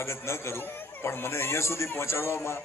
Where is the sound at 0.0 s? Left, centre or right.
Left.